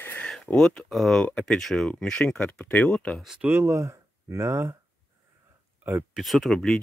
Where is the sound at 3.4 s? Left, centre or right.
Right.